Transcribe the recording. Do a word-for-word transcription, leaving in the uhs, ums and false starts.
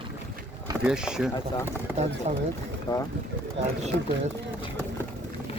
Dwieście. A co? Ten samiec. Tak. A trzy to jest.